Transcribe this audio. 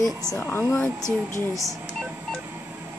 So I'm going to just.